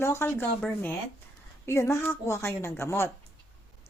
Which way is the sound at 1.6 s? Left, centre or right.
Left.